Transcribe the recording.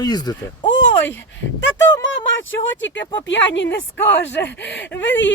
Їздите? Ой, та то мама чого тільки по п'яні не скаже. Ви її.